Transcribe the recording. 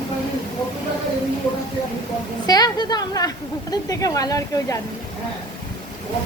কত টাকা রেভিনিউ ওঠাচ্ছে আপনি কল্পনা। সে তো আমরা আমাদের থেকে ভালো আর কেউ জানে না। হ্যাঁ।